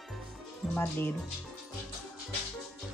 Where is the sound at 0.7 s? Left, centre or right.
Centre.